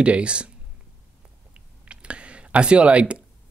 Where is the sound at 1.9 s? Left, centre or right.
Right.